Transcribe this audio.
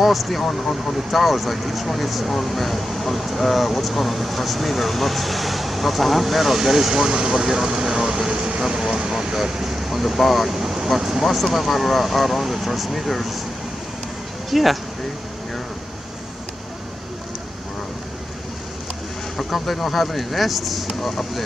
Mostly on the towers, like each one is on what's called on the transmitter, not on the metal. There is one over here on the metal. There is another one on the bar. But most of them are on the transmitters. Yeah. See? Yeah. Wow. How come they don't have any nests up there?